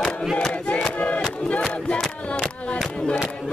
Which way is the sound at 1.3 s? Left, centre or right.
Left.